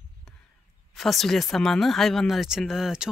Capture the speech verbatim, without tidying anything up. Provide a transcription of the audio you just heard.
Fasulye samanı hayvanlar için çok.